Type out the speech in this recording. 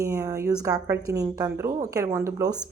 ಯೂಸ್ಗೆ ಹಾಕೊಳ್ತೀನಿ ಅಂತಂದರು. ಕೆಲವೊಂದು ಬ್ಲೌಸ್.